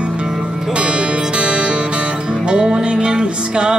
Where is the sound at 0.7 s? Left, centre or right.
Right.